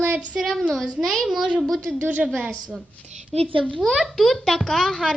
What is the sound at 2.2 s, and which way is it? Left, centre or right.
Speech, right.